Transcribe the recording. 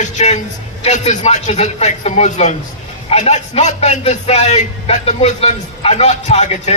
Christians just as much as it affects the Muslims. And that's not then to say that the Muslims are not targeted.